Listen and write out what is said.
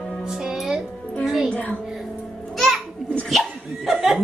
2, 3. Arendelle.